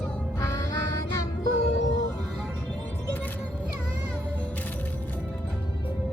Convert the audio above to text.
바남부.